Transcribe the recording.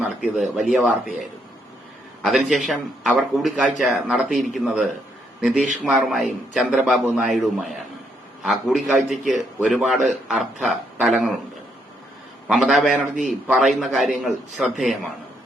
നടത്തിയത് വലിയ വാർത്തയായിരുന്നു. അതിനുശേഷം അവർ കൂടിക്കാഴ്ച നടത്തിയിരിക്കുന്നത് നിതീഷ് കുമാറുമായും ചന്ദ്രബാബു നായിഡുവുമായാണ്. ആ കൂടിക്കാഴ്ചയ്ക്ക് ഒരുപാട് അർത്ഥ തലങ്ങളുണ്ട്. മമതാ ബാനർജി പറയുന്ന കാര്യങ്ങൾ ശ്രദ്ധേയമാണ്.